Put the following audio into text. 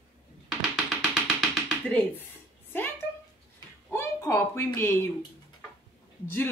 3, certo? Um copo e meio de